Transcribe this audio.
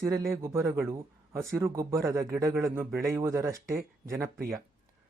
ಹಸಿರೆಲೆ ಗೊಬ್ಬರಗಳು ಹಸಿರುಗೊಬ್ಬರದ ಗಿಡಗಳನ್ನು ಬೆಳೆಯುವುದರಷ್ಟೇ ಜನಪ್ರಿಯ.